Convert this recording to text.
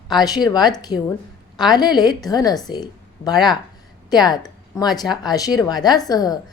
आशीर्वाद घेऊन आलेले धन असेल. बाळा, त्यात माझ्या आशीर्वादासह.